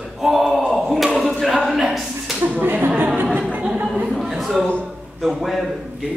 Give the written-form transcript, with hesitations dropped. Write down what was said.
Like, oh, who knows what's gonna happen next? And so the web gave